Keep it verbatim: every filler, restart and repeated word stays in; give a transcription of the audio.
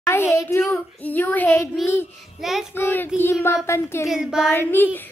I hate you, you hate me. Let's go team up and kill Barney.